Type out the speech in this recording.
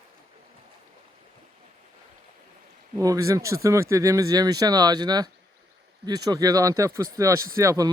Bu bizim çıtımık dediğimiz yemişen ağacına birçok yerde Antep fıstığı aşısı yapılmış.